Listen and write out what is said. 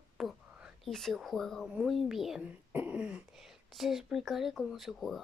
Y se juega muy bien. Les explicaré cómo se juega.